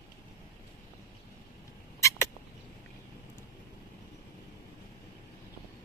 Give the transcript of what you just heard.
(no speech)